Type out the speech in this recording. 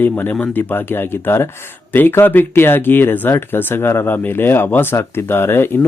ಮನೆ ಮಂದಿ ಭಾಗಿಯಾಗಿದ್ದಾರೆ. ಬೇಕಾಬಿಟ್ಟಿಯಾಗಿ ರೆಸಾರ್ಟ್ ಕೆಲಸಗಾರರ ಮೇಲೆ ಆವಾಜ್ ಹಾಕ್ತಿದ್ದಾರೆ. ಇನ್ನು.